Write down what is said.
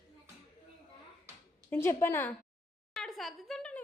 నేను చెప్పానా? ఆడు సర్దుతుంటే.